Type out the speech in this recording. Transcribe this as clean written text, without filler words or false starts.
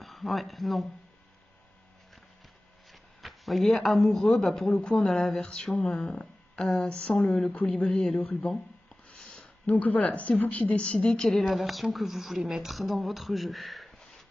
Ouais, non. Vous voyez, amoureux, bah pour le coup, on a la version sans le colibri et le ruban. Donc voilà, c'est vous qui décidez quelle est la version que vous voulez mettre dans votre jeu.